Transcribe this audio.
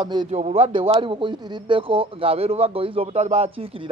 Nti obulwadde bwali bukuyitiriddeko ng'abeerubaga oyinza obutali bakiikirira.